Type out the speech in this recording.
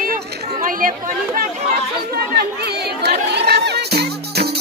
मैले पनि राखेको छु।